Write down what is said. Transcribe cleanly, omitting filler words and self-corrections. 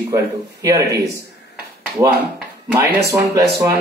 Equal to, here it is 1 minus 1 plus 1.